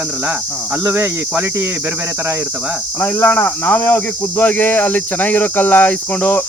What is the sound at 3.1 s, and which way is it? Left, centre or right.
Speech, left.